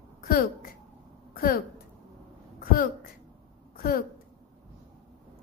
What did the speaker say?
Cook, cooked, cook, cooked.